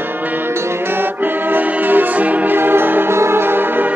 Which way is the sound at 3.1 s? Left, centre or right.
Right.